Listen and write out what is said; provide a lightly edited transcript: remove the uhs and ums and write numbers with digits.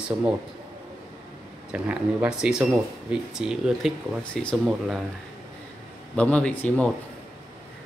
Số 1. Chẳng hạn như bác sĩ số 1, vị trí ưa thích của bác sĩ số 1 là bấm vào vị trí 1.